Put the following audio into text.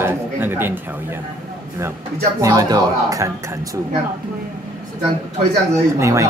那个链条一样，有没有？另外都有砍住。这样推这样子而已。另外。